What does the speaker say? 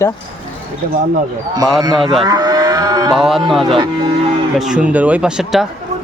এটা? এটা 52,000। 52,000, 52,000। বেশ সুন্দর। ওই পাশেরটা?